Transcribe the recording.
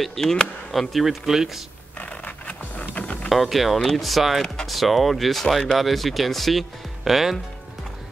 In until it clicks. Okay, on each side, so just like that, as you can see. And